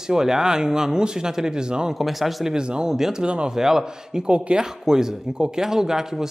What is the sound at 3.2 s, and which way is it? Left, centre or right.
Speech, right.